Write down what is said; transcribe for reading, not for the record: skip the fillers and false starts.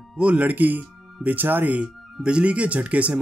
वो लड़की बेचारी बिजली के झटके से।